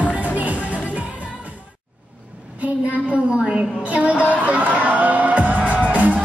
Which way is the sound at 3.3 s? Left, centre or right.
Centre.